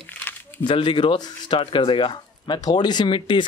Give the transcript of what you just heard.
जल्दी growth start कर देगा। मैं थोड़ी सी मिट्टी।